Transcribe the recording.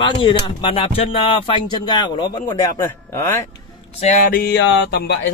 Bác nhìn này, bàn đạp chân phanh chân ga của nó vẫn còn đẹp này. Đấy. Xe đi tầm vậy.